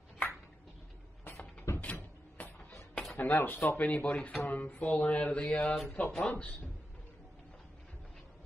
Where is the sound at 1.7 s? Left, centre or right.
Left.